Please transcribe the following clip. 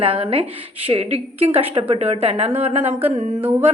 അങ്ങനെ ശരിക്കും കഷ്ടപ്പെട്ടു കേട്ടോ. എന്നാന്ന് പറഞ്ഞാൽ നമുക്ക്.